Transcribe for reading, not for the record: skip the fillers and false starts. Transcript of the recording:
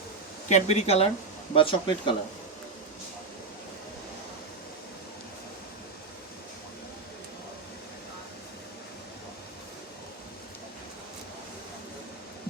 Cadbury colour বা chocolate colour.